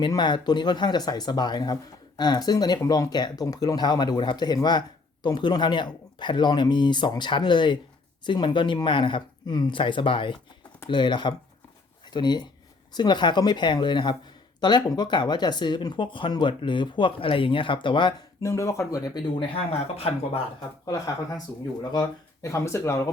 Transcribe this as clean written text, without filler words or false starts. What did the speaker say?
มนต์มาตัวนี้ค่อนข้างจะใส่สบายนะครับ ซึ่งตอนนี้ผมลองแกะตรงพื้นรองเท้ามาดูนะครับ จะเห็นว่าตรงพื้นรองเท้าเนี่ยแผ่นรองเนี่ยมี 2 ชั้นเลย ซึ่งมันก็นิ่มมากนะครับ ใส่สบาย เลยละครับ ตัวนี้ซึ่งราคาก็ไม่แพงเลยนะครับ ตอนแรกผมก็กะว่าจะซื้อเป็นพวก Converse หรือพวกอะไรอย่างเงี้ยครับ แต่ว่าเนื่องด้วยว่า Converse เนี่ยไปดูในห้างมาก็1,000กว่าบาทครับ ก็ราคาค่อนข้างสูงอยู่ แล้วก็ในความรู้สึกเราเราก็